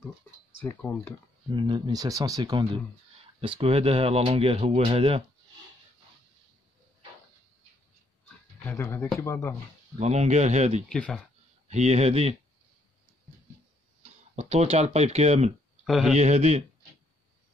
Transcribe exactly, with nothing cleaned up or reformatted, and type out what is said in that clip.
Cinquante-deux. Mille sept cent cinquante-deux. Est-ce que هذا la longueur هو هذا؟ هذا وهذا كي بعضهم. La longueur هذه. كيفاه؟ هي هذه، الطول تاع ال pipe كامل هي هذه.